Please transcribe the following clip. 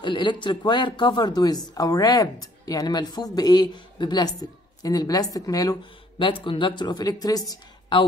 ال electric wire covered with أو wrapped، يعني ملفوف بايه؟ ببلاستيك، ان البلاستيك ماله؟ Bad conductor of electricity. أو.